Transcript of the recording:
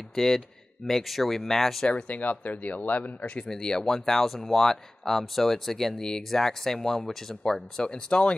Did make sure we matched everything up. They're the 1,000 watt. So it's, again, the exact same one, which is important. So installing